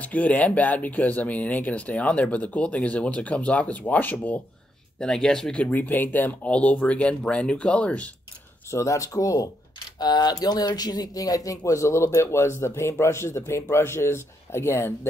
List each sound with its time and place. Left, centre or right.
0.0 s speech: left
4.9 s speech: centre
5.7 s speech: left
8.6 s speech: left
9.9 s speech: left